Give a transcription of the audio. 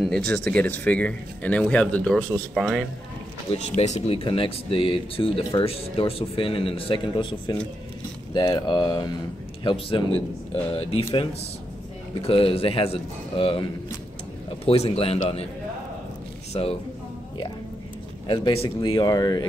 It's just to get its figure. And then we have the dorsal spine, which basically connects the two, the first dorsal fin and then the second dorsal fin, that helps them with defense, because it has a poison gland on it. So yeah, that's basically our